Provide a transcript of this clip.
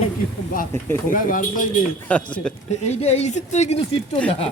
এইটা এই চিত্রই কিন্তু চিত্র না।